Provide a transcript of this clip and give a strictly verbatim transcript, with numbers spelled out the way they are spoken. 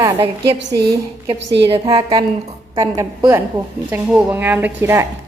แล้วก็เก็บสี เก็บสีแล้วทากันกันกันเปื้อนผู้มันจังฮู้ว่างามและขี้ได้